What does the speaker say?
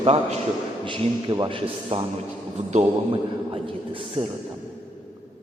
Так, що жінки ваші стануть вдовами, а діти сиротами.